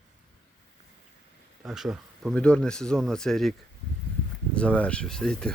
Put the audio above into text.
Так що помідорний сезон на цей рік завершився.